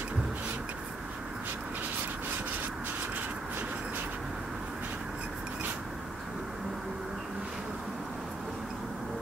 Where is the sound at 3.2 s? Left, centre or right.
Right.